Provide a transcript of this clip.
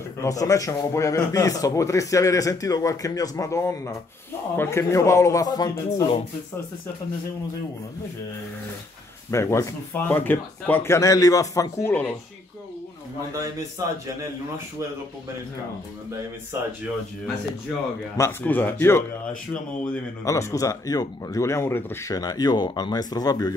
Il nostro match non lo puoi aver visto, potresti avere sentito qualche mio smadonna, no, qualche mio Paolo vaffanculo. Pensavo stessi a prendere 6-1-6-1, invece. Beh, qualche Anelli vaffanculo. 5-1. Mi mandava i messaggi, Anelli non asciugare troppo bene il campo. Mi mandava i messaggi oggi. Ma se gioca. Ma scusa, io asciughiamo di meno. Allora scusa, io rivoliamo un retroscena. Io al maestro Fabio gli